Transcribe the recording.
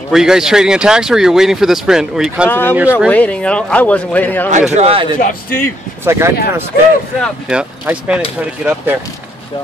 Were you guys trading attacks or were you waiting for the sprint? Were you confident in your sprint? We were waiting. I wasn't waiting. I don't know. I tried. Good job, Steve. It's like I kind of spent it. Yeah. I spent it trying to get up there.